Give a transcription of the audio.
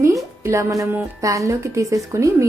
ఇలా మనము ప్యాన్లోకి తీసేసుకుని.